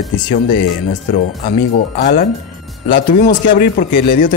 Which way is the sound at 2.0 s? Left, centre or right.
Left.